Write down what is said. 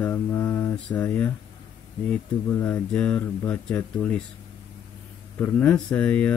Pertama saya yaitu belajar baca tulis. Pernah saya